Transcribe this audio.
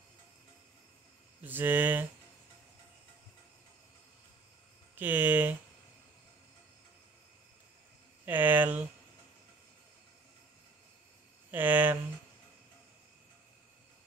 J, K, L, M.